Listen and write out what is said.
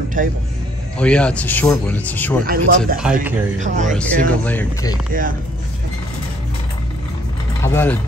Table. Oh yeah, it's a short one. It's a short. It's a I love that thing. pie carrier or a single layered cake. Yeah. How about a